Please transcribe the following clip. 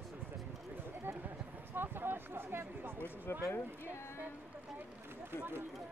Is it possible to step Wo ist Isabel? Step to the back? Just 1 meter.